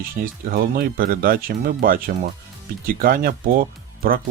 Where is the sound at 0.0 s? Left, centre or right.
Right.